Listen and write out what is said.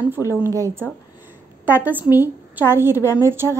फुलवून घ्यायचं. त्यातच मी 4 हिरव्या मिरच्या.